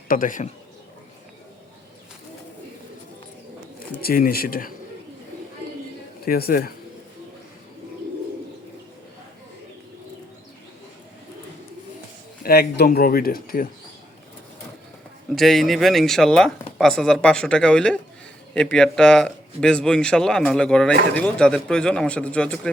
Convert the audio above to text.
দেখেন জিনিস এটা, ঠিক আছে। একদম রবিডের, ঠিক আছে। যেই নিবেন ইনশাল্লাহ 5500 টাকা হইলে এই পেয়ারটা বেচবো ইনশাল্লাহ, নাহলে ঘরে রাইখে দিব। যাদের প্রয়োজন আমার সাথে যোগাযোগ করে।